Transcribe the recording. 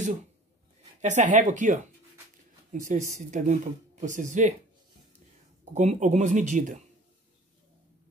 Essa régua aqui, ó. Não sei se tá dando pra vocês verem. Com algumas medidas.